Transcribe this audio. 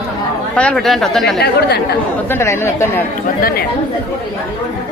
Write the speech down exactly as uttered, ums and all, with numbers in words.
పదాలు పెట్టాలంటే వద్దంట, వద్దంట, వద్దనే వద్దనే.